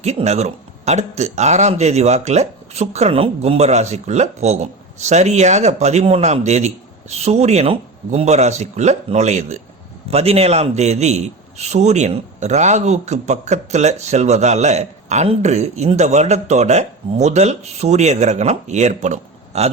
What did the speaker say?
நகரும். அடுத்து 6ஆம் தேதி வாக்கில் சுக்கிரனும் கும்பராசிக்குள்ள போகும். சரியாக 13ஆம் தேதி சூரியனும் கும்பராசிக்குள்ள நுழையுது. 17ஆம் தேதி சூரியன் ராகுவுக்கு பக்கத்தில் செல்வதால அன்று இந்த வருடத்தோட முதல் சூரிய கிரகணம் ஏற்படும்.